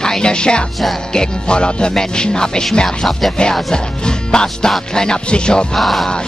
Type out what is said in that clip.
Keine Scherze, gegen vorlaute Menschen hab ich schmerzhafte Verse. Bastard, kleiner Psychopath.